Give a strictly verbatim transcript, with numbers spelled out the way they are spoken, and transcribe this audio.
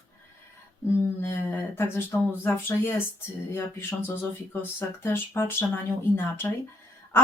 Tak zresztą zawsze jest. Ja pisząc o Zofii Kossak też patrzę na nią inaczej.